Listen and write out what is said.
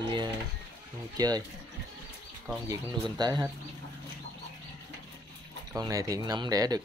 Nuôi chơi, con gì cũng nuôi kinh tế hết. Con này thì năm đẻ được.